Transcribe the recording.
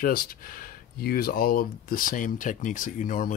Just use all of the same techniques that you normally